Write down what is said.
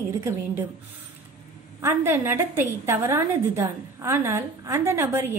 இருக்க வேண்டும். அந்த நடத்தை தவறானதுதான். ஆனால் அந்த நபர்